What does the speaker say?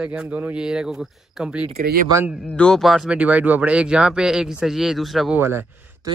कि हम दोनों ये एरिया को कंप्लीट करें। ये बंद दो पार्ट्स में डिवाइड हुआ पड़ा, एक यहाँ पे एक हिस्सा ये, दूसरा वो वाला है। तो।